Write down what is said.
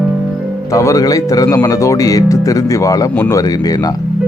தவறுகளை திறந்த மனதோடு ஏற்று திருந்தி வாழ முன் வருகின்றேனா?